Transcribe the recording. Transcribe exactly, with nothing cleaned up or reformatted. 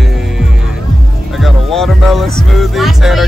I got a watermelon smoothie. Tanner.